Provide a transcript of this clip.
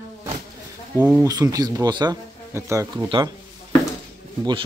У сумки сброса. Это круто. Больше.